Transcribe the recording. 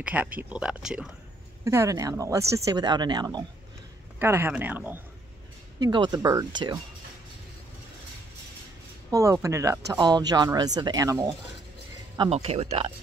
Cat people that too. Without an animal. Let's just say without an animal. Gotta have an animal. You can go with the bird too. We'll open it up to all genres of animal. I'm okay with that.